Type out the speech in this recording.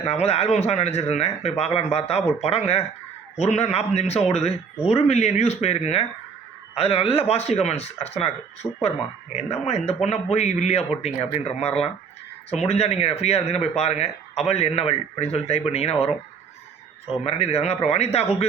நான் முதல்ல album song நினச்சிட்டு இருந்தேன். போய் பார்க்கலான்னு பார்த்தா ஒரு படங்க. 1 மணி நேரம் 40 நிமிஷம் ஓடுது. 1 மில்லியன் வியூஸ் போயிருக்குங்க. அதில் நல்ல பாசிட்டிவ் கமெண்ட்ஸ் அர்ச்சனாக்கு. சூப்பர்மா, என்னம்மா இந்த பொண்ணை போய் வில்லியாக போட்டீங்க அப்படின்ற மாதிரிலாம். ஸோ முடிஞ்சால் நீங்கள் ஃப்ரீயாக இருந்தீங்கன்னா போய் பாருங்கள். அவள் என்னவள் அப்படின்னு சொல்லி டைப் பண்ணிங்கன்னா வரும். ஸோ மிரட்டியிருக்காங்க. அப்புறம் வனிதா குக்கு.